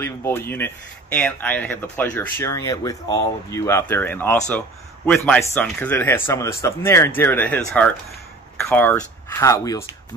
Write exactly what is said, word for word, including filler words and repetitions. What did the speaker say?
Unbelievable unit, and I have the pleasure of sharing it with all of you out there, and also with my son, because it has some of the stuff near and dear to his heart. Cars, Hot Wheels.